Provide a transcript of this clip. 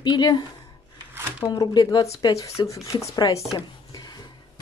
Купили, по-моему, рублей 25 в фикс-прайсе.